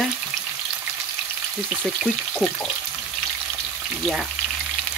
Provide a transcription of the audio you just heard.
This is a quick cook. Yeah.